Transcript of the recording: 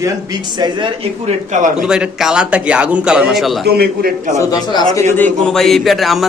Big সাইজের accurate colour. কিন্তু ভাই, এটা কালারটা কি আগুন কালার, মাশাআল্লাহ। একদম একুরেট কালার। তো দর্শক, আজকে যদি কোনো ভাই এই পেয়ারটা।